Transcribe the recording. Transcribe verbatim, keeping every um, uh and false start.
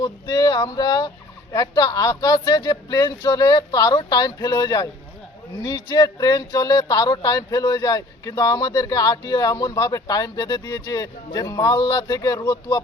মধ্যে আমরা একটা আকাশে যে প্লেন চলে তারও টাইম ফেল হয়ে যায়, নিচে ট্রেন চলে তারও টাইম ফেল হয়ে যায়, কিন্তু আমাদেরকে আরটিও এমনভাবে টাইম বেঁধে দিয়েছে যে মালদা থেকে রতুয়া।